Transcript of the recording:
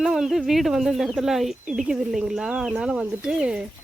ஏன்னா வந்து வீடு வந்து இந்த இடத்துல இடிக்குது இல்லைங்களா, அதனால் வந்துட்டு.